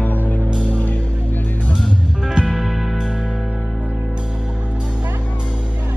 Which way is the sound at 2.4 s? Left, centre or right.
Centre.